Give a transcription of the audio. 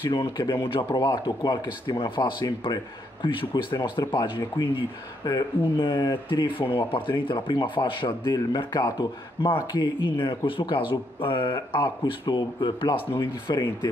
che abbiamo già provato qualche settimana fa sempre qui su queste nostre pagine, quindi un telefono appartenente alla prima fascia del mercato, ma che in questo caso ha questo plus non indifferente.